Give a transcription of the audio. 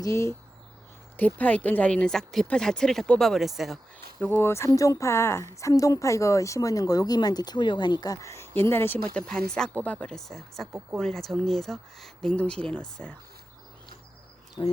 여기 대파 있던 자리는 싹 대파 자체를 다 뽑아버렸어요. 요거 삼동파 이거 심었는 거 여기만 이제 키우려고 하니까 옛날에 심었던 파는 싹 뽑아버렸어요. 싹 뽑고 오늘 다 정리해서 냉동실에 넣었어요. 오늘.